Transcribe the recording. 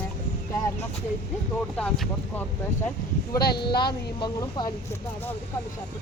Kerala state road transport corporation. ഇവിടെ എല്ലാ നിയമങ്ങളും പാലിച്ചിട്ടാണ് അവർ കള്ളുഷാപ്പ്.